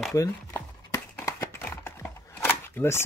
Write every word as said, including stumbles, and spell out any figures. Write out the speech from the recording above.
Open. Let's